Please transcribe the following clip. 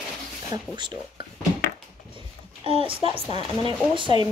Purple stalk. So that's that. And then I also